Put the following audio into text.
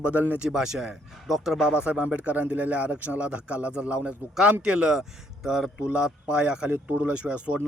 बदलण्याची भाषा आहे. डॉक्टर बाबासाहेब आंबेडकरांनी दिलेल्या आरक्षणाला धक्काला जर लावण्याचं तू काम केलं तर तुला पायाखाली तोडल्याशिवाय सोडणार.